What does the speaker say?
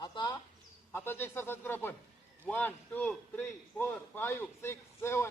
आता हाताची एक्सरसाइज करू आपण. 1 2 3 4 5 6 7.